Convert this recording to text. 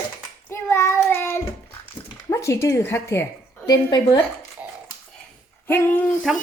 Det var vel. มาขี้ดื้อคักแท้เล่นไปเบิดแฮงทำ